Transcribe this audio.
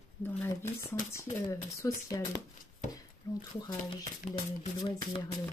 Dans la vie sociale, l'entourage, les loisirs,